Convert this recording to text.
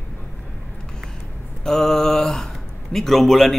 Ini gerombolan.